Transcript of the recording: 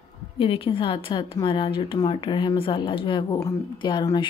ये देखिए साथ साथ हमारा जो टमाटर है, मसाला जो है वो हम तैयार होना।